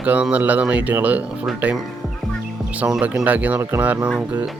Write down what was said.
ഒക്കെ നല്ലതാണ്. ഈറ്റങ്ങൾ full time സൗണ്ടൊക്കെ ഉണ്ടാക്കി നടക്കണ കാരണം നമുക്ക്.